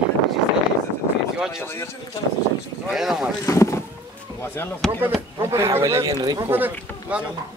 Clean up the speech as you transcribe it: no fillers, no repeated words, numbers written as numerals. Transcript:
16, 18. Ve nomás. Rómpele, rómpele. Ah, huele bien rico. Rómpele.